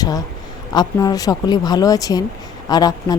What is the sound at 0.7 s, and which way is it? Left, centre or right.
Speech, centre.